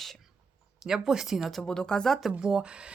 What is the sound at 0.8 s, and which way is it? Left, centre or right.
Speech, centre.